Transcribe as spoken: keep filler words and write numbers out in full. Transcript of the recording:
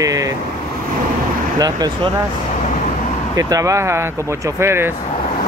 Las personas que trabajan como choferes.